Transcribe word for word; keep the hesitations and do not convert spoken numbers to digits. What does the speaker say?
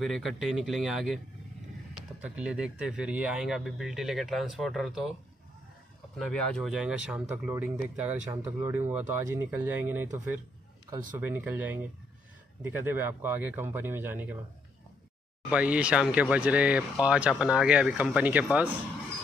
फिर इकट्ठे ही निकलेंगे आगे। तब तक के लिए देखते हैं। फिर ये आएंगे अभी बिल्टी लेके ट्रांसपोर्टर, तो अपना भी आज हो जाएगा शाम तक लोडिंग। देखते हैं अगर शाम तक लोडिंग हुआ तो आज ही निकल जाएंगे, नहीं तो फिर कल सुबह निकल जाएंगे। दिखाते हुए आपको आगे कंपनी में जाने के बाद। भाई शाम के बज रहे पाँच, अपन आ गए अभी कंपनी के पास।